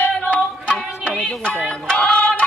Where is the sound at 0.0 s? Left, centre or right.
Left.